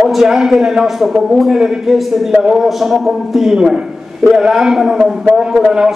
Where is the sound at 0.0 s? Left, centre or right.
Centre.